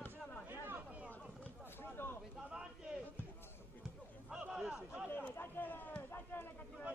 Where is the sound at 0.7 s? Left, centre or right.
Centre.